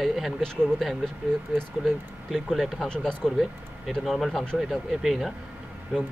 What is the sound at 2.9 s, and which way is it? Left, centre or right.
Speech, centre.